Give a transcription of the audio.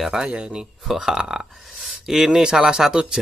Raya ini. Wah, ini salah satu.